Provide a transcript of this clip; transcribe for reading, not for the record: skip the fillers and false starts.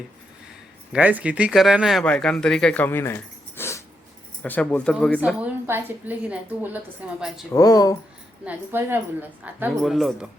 Guys, किती करा ना या बायकांना तरी काही कमी नाही. कशा बोलतात बघितलं? समोरून पाय चेपले की नाही? तू बोलला तसं माझ्या पाय चेपले. हो. नाही, दुपारी काय बोललास? आता मी बोललो होतो.